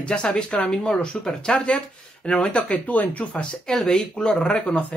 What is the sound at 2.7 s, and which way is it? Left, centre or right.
Speech, left.